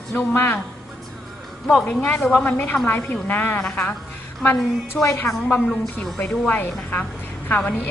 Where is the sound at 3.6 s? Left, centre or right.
Centre.